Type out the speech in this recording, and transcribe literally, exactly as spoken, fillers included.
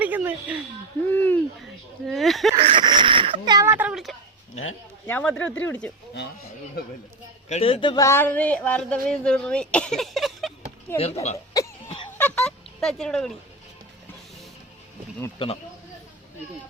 കുടിക്കുന്നു. ഉം. ഞാൻ മാത്രം കുടിച്ചു. ഏ? ഞാൻ മാത്രം ഒത്തിരി കുടിച്ചു. ആ, അത് കുഴപ്പമില്ല. തൂത്ത് പാറി വറുത്തമീൻ തുള്ളി. തീർത്തോ? തച്ചിലൂടെ കുടി. നിർത്തണം.